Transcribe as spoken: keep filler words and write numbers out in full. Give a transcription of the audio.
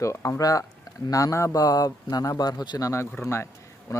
তো আমরা নানা বা নানাবার হচ্ছে নানা ঘটনায়। ওনার।